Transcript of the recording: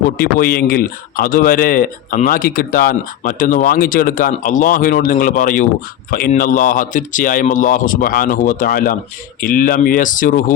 പൊട്ടിപ്പോയി എങ്കിൽ അതുവരെ നന്നാക്കി കിട്ടാൻ, മറ്റൊന്ന് വാങ്ങിച്ചെടുക്കാൻ അള്ളാഹുവിനോട് നിങ്ങൾ പറയൂ. ഫഇന്നല്ലാഹ, തീർച്ചയായും അള്ളാഹു സുബ്ഹാനഹു വതആല ഇല്ലം യുയസ്സിറുഹു.